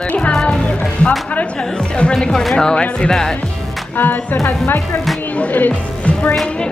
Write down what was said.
We have avocado toast over in the corner. Oh, I see that. So it has microgreens, it is spring.